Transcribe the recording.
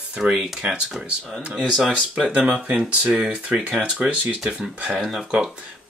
Three categories. Is I've split them up into three categories, used different pen. I've got